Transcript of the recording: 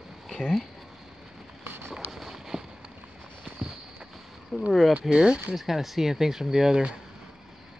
Okay. So we're up here, just kind of seeing things from the other.